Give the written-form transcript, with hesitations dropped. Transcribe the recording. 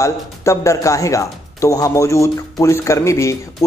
तब डर काहेगा, तो वहां मौजूद पुलिसकर्मी भी।